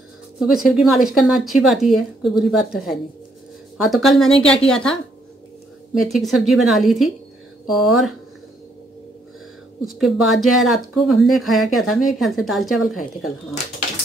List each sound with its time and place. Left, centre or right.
0.4 s speech: centre
5.9 s speech: centre
9.8 s speech: centre